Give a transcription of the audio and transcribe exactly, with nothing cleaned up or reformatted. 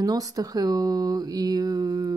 девяностых и.